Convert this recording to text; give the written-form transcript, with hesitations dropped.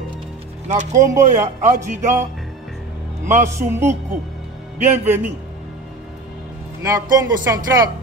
Na kombo ya adjudant Masumbuku Bienvenu na Congo Central.